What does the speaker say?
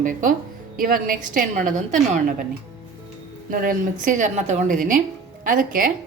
ಬೇಕು. ಇವಾಗ ನೆಕ್ಸ್ಟ್ ಏನು ಮಾಡೋದು ಅಂತ ನೋಡೋಣ ಬನ್ನಿ. ನೋಡಿ, ಒಂದು ಮಿಕ್ಸಿ ಜಾರ್ನ ತೊಗೊಂಡಿದ್ದೀನಿ. ಅದಕ್ಕೆ.